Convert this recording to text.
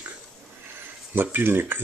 Напильник.